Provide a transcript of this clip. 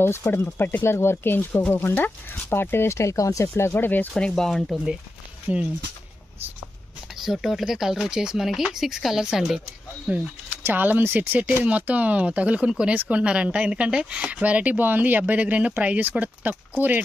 Blouse కూడా particular work చేయించుకోకుండా party wear style concept లాగా కూడా వేసుకునే బాగుంటుంది. సో టోటల్గా కలర్ వచ్చేసి మనకి 6 కలర్స్ అండి. చాలా మంది సెట్ సెట్ మొత్తం తగులుకుని కొనేసుకుంటున్నారంట, ఎందుకంటే వెరైటీ బాగుంది. ఈ అబ్బాయి దగ్గర ప్రైజెస్ కూడా తక్కువ రేట్.